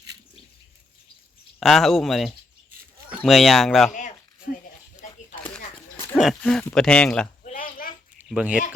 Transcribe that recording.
อ่ะ อุ้มมานี่ เมื่อยย่างแล้ว เบิดแฮงแล้ว เบิ่งเห็ด